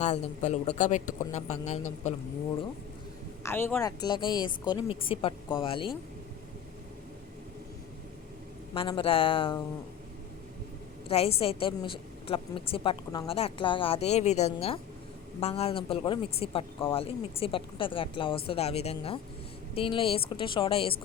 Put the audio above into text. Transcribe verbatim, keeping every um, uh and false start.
బంగాళదుంపలు ఉడకబెట్టుకున్న బంగాళదుంపలు మూడు, అవి కూడా అట్లాగే వేసుకొని మిక్సీ పట్టుకోవాలి. మనం రా రైస్ అయితే ఇట్లా మిక్సీ పట్టుకున్నాం కదా, అట్లాగా అదే విధంగా బంగాళదుంపలు కూడా మిక్సీ పట్టుకోవాలి. మిక్సీ పట్టుకుంటే అది అట్లా వస్తుంది. ఆ విధంగా దీనిలో వేసుకుంటే సోడా వేసుకో.